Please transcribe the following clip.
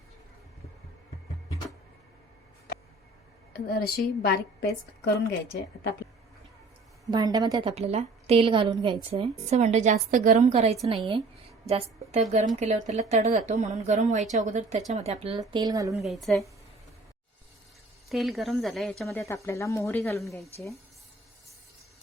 तर अशी बारीक पेस्ट करून घ्यायची. आता भांड्यामध्ये आता आपल्याला तेल घालून घ्यायचं आहे. असं भांडं जास्त गरम करायचं नाही आहे. जास्त गरम केल्यावर त्याला तड जातो, म्हणून गरम व्हायच्या अगोदर त्याच्यामध्ये आपल्याला तेल घालून घ्यायचं आहे. तेल गरम झालं आहे, याच्यामध्ये आता आपल्याला मोहरी घालून घ्यायची आहे.